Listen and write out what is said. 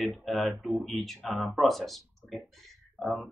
to each process. Okay.